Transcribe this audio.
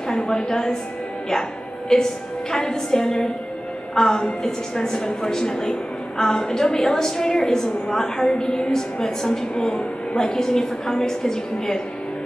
Kind of what it does. Yeah, it's kind of the standard. It's expensive, unfortunately. Adobe Illustrator is a lot harder to use, but some people like using it for comics because you can get